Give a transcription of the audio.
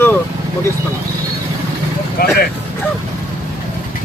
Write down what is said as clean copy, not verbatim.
ముగిస్తున్నాం.